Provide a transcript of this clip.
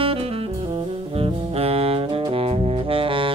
(no speech)